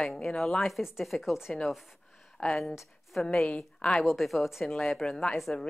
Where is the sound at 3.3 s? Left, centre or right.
Centre.